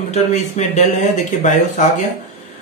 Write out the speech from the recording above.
Computer में इसमें del है, देखिए बायोस आ गया।